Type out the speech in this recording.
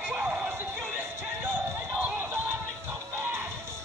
Who wants to do this, Kendall? I know, it's all happening so fast!